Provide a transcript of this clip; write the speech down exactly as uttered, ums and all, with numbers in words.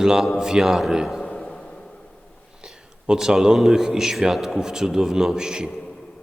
Dla wiary, ocalonych i świadków cudowności.